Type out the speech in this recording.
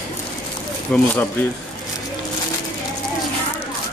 Vamos abrir.